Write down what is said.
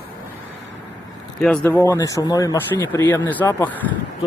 Я здивований, що в новій машині приємний запах.